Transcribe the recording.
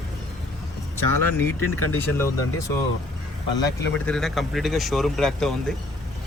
చాలా neat and కండిషన్లో ఉందండి. సో 1 lakh kilometre తిరిగినా కంప్లీట్గా షోరూమ్ ట్రాక్తో ఉంది.